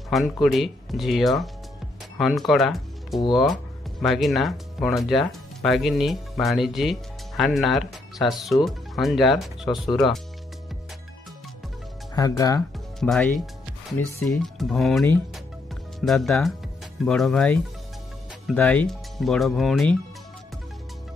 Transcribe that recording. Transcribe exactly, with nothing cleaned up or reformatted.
ହନକୁଡ଼ି ଝିଅ, ହନକଡ଼ା ପୁଅ, ଭାଗିନା ଭଣଜା, ଭାଗିନୀ ଭାଣିଜୀ, ହାନ୍ନାର ଶାଶୁ, ହଞ୍ଜାର ଶ୍ୱଶୁର। ହାଗା ଭାଇ, ମିଶି ଭଉଣୀ, ଦାଦା ବଡ଼ ଭାଇ, ଦାଇ ବଡ଼ ଭଉଣୀ।